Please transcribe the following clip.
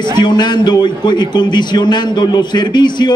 Gestionando y condicionando los servicios.